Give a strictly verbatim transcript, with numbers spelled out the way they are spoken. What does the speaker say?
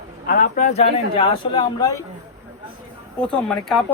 আর আপনারা জানেন যে আসলে আমরাই প্রথম মানে কাপড়।